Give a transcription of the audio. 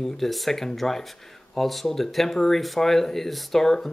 the second drive. Also, the temporary file is stored on